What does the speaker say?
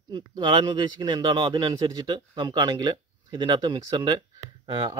നടാൻ ഉദ്ദേശിക്കുന്ന എന്താണോ അതിനനുസരിച്ചിട്ട് നമുക്കാണെങ്കിൽ ഇതിന്റെ അകത്ത് മിക്സറിന്റെ.